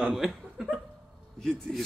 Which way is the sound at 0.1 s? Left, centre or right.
Centre.